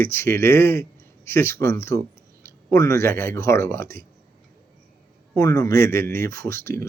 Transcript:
ছেড়ে শেষ পর্যন্ত অন্য জায়গায় ঘর বাঁধে, অন্য মেয়েদের নিয়ে ফষ্টি।